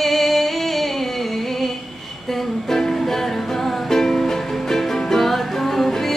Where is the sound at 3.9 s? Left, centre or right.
Centre.